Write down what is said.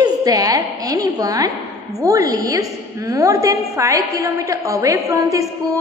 Is there anyone who lives more than 5 kilometer away from the school?